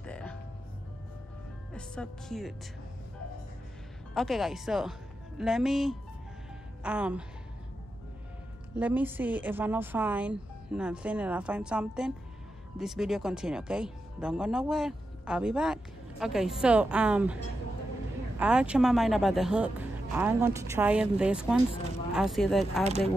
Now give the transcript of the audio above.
There. It's so cute. Okay guys, so let me see if I don't find nothing and I find something. This video continue, okay? Don't go nowhere. I'll be back. Okay, so I changed my mind about the hook. I'm going to try in these ones. I see that how they